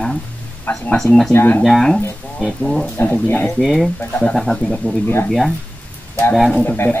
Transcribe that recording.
Masing-masing jenjang, yaitu untuk jenjang SD sebesar Rp130.000 dan untuk.